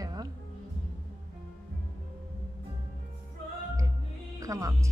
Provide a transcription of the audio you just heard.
It come up.